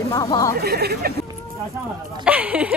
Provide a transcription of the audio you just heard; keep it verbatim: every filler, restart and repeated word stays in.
妈妈。